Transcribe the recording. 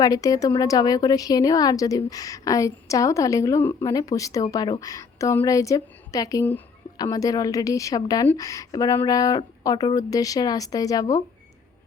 বাড়িতে তোমরা জবাই করে খেয়ে নিও, আর যদি চাও তাহলে এগুলো মানে পুষতেও পারো। তো আমরা এই যে প্যাকিং আমাদের অলরেডি সব ডান। এবার আমরা অটোর উদ্দেশ্যে রাস্তায় যাব।